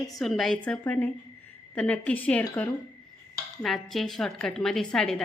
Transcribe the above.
सुनबाईचं पण आहे, तर नक्की शेअर करू. आजचे शॉर्टकटमध्ये 10:30.